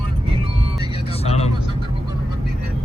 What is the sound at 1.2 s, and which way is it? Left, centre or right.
Vehicle, centre.